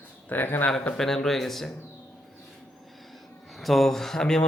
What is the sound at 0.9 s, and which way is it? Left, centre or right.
Speech, centre.